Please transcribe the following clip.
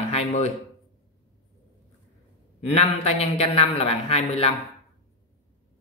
20. 5 ta nhân cho 5 là bằng 25.